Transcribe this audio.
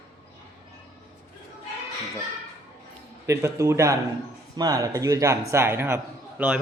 นี่ครับ เป็นประตูด้านมาแล้วก็อยู่ด้านซ้ายนะครับลอย